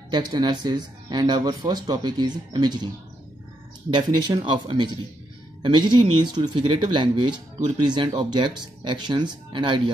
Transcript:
Text analysis, and our first topic is imagery. Definition of imagery. Imagery means to figurative language to represent objects, actions and ideas.